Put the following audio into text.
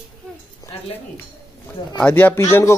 Adiya pigeon को।